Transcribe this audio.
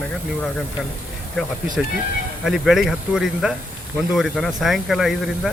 Nagar, new Raghavendra colony ಅಂತೇಳಿ office ಐತಿ. ಅಲ್ಲಿ ಬೆಳಿಗ್ಗೆ 10:30ರಿಂದ 1:30 ತನಕ, ಸಾಯಂಕಾಲ 5ರಿಂದ.